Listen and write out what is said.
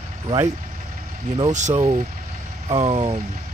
Right? You know, so.